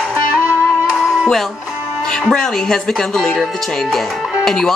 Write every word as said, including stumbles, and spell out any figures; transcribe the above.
Well, Brownie has become the leader of the chain gang, and you all.